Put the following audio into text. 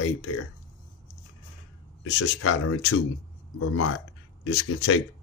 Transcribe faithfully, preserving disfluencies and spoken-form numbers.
Eight pair. This is pattern two, Vermont. This can take